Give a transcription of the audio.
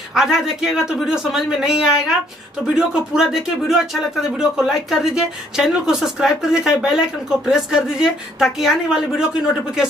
आधा देखिएगा तो वीडियो समझ में नहीं आएगा, तो वीडियो को पूरा देखिए। वीडियो अच्छा लगता है तो वीडियो को लाइक कर दीजिए, चैनल को सब्सक्राइब कर दीजिए, बेल आइकन को प्रेस कर दीजिए ताकि आने वाले वीडियो की नोटिफिकेशन।